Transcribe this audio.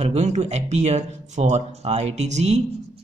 Are going to appear for IIT JEE.